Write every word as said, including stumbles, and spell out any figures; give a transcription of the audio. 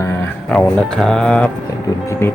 เอานะครับดุลพินิจ